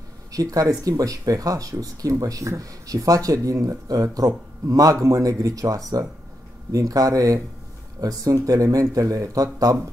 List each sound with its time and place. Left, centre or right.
0.3 s speech: right